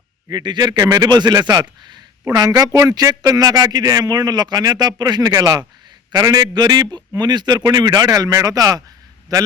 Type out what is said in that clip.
गेटीचेर कॅमेरे बसयले आसात, पूण हांकां कोण चॅक करना काय कितें म्हूण लोकांनी आतां प्रश्न केला. कारण एक गरीब मनीस जर कोणी विदावट हेल्मेट वता.